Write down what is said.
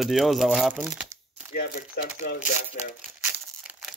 The deal? Is that what happened? Yeah, but Samsonov is back now.